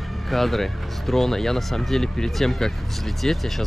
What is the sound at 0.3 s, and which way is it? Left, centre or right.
Speech, centre.